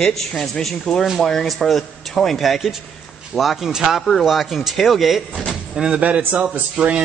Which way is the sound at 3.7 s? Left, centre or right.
Centre.